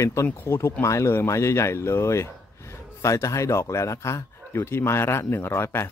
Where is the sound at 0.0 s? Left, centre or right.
Left.